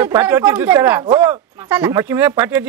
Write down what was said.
पाठीवरती ज्यूस करा हो. चला. मशीन पाठीवरती.